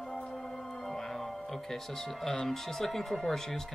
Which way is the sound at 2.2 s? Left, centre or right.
Centre.